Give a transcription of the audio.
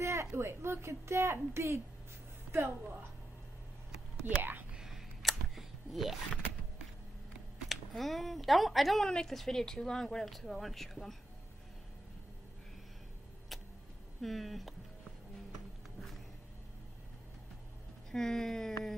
That, wait, look at that big fella. Yeah. Yeah. I don't want to make this video too long. What else do I want to show them?